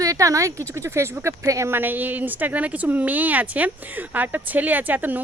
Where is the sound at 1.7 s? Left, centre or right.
Right.